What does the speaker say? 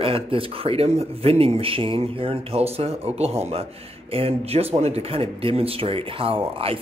At this Kratom vending machine here in Tulsa, Oklahoma, and just wanted to kind of demonstrate how I